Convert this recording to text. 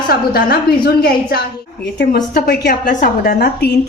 साबुदाणा भिजून घ्यायचा आहे. इथे मस्तपैकी आपला साबुदाणा 3